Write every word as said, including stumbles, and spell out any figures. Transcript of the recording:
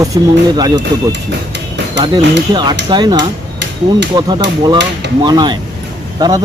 পশ্চিমবঙ্গের রাজত্ব করছি, তাদের মুখে আটকায় না কোন কথাটা বলা মানায়। তারা তো।